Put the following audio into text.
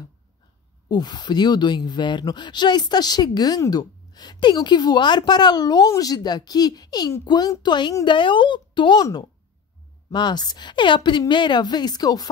O frio do inverno já está chegando. Tenho que voar para longe daqui enquanto ainda é outono. Mas é a primeira vez que eu